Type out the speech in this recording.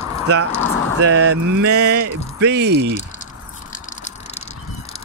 That there may be.